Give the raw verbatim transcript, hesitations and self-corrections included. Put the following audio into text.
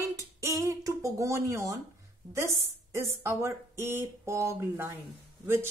A to pogonion, this is our A P O G line, which